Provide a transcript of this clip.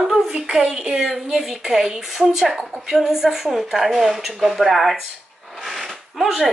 On był w Ikei, nie w Ikei, w funciaku kupiony za funta. Nie wiem, czy go brać. Może